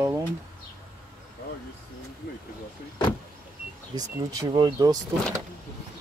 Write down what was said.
Салон. Бесключевой доступ.